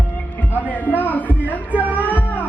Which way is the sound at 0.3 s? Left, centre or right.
Left.